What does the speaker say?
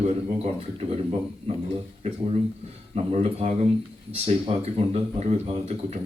വരുമ്പം, കോൺഫ്ലിക്റ്റ് വരുമ്പം നമ്മൾ എപ്പോഴും നമ്മളുടെ ഭാഗം സേഫാക്കിക്കൊണ്ട് മറുവിഭാഗത്തെ കുറ്റം.